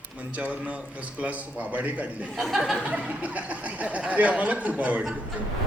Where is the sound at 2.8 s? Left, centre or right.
Right.